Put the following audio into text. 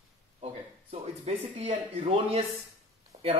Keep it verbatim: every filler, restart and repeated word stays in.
Okay, so it's basically an erroneous